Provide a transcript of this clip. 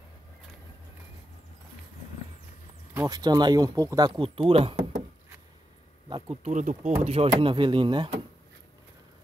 Mostrando aí um pouco da cultura do povo de Georgina Avelino, né?